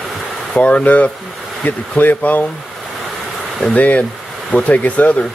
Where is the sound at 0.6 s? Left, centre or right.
Left.